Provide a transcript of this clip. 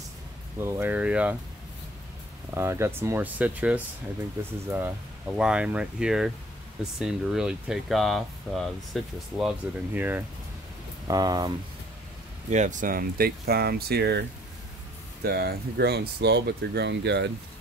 Little area. Got some more citrus. I think this is a lime right here. This seemed to really take off. The citrus loves it in here. We have some date palms here. They're growing slow, but they're growing good.